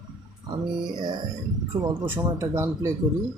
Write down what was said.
আমি খুব অল্প সময় একটা গান প্লে করি।